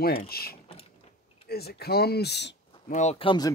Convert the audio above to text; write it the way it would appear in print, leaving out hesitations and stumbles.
Winch is it comes, well, it comes in